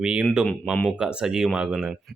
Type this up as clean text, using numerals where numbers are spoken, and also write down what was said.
വീണ്ടും മമ്മൂക്ക സജീവമാകുന്നത്.